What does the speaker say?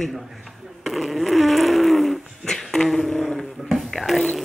Gosh.